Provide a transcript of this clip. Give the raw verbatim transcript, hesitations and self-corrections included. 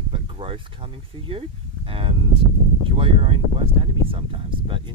But growth coming for you, and you are your own worst enemy sometimes. But you